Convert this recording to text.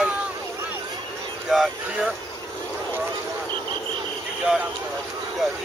You got here. You got.